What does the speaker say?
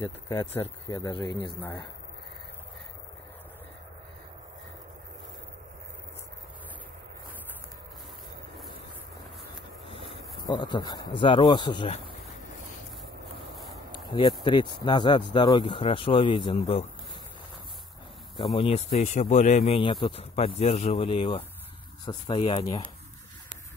Где такая церковь, я даже и не знаю. Вот он, зарос уже. Лет 30 назад с дороги хорошо виден был. Коммунисты еще более-менее тут поддерживали его состояние.